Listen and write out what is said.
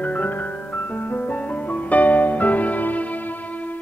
(no speech)